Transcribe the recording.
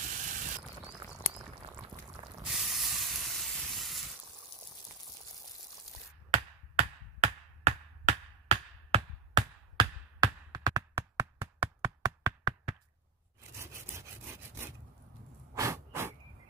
(no speech)